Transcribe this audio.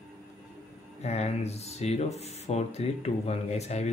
and 04321 guys. I will